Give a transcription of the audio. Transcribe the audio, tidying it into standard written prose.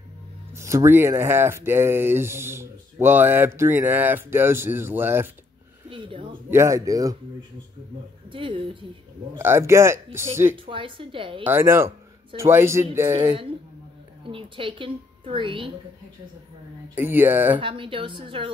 3.5 days. Well, I have 3.5 doses left. No, you don't. Yeah, I do. Dude. I've got You take it twice a day. I know. So twice a day. 10, and you've taken 3. Yeah. So how many doses are